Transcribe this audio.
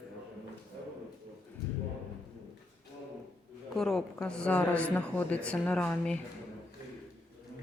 Коробка зараз знаходиться на рамі.